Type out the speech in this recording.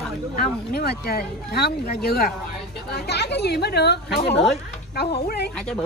Không, nếu mà trời không là vừa. Là cá cái gì mới được? Hai trái bưởi. Đậu hũ đi. Hai trái bưởi.